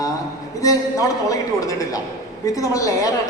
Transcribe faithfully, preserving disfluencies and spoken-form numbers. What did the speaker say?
ഇത് നമ്മൾ തുളയിട്ട് കൊടുത്തിട്ടില്ല. വിത്ത് നമ്മൾ ലെയറായിട്ട്.